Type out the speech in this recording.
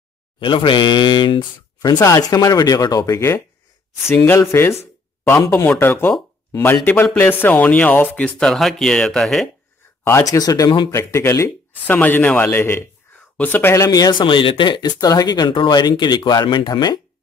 Hello friends, आज के हमारे वीडियो का टॉपिक है single phase pump motor को मल्टीपल प्लेस से ऑन या ऑफ किस तरह किया जाता है। आज के वीडियो में हम प्रैक्टिकली समझने वाले हैं। उससे पहले हम यह समझ लेते हैं इस तरह की कंट्रोल वायरिंग की रिक्वायरमेंट हमें।